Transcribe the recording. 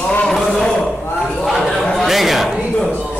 Venga.